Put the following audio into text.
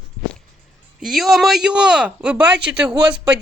Ё-моё! Ви бачите, господи!